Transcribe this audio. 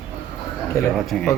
Okay.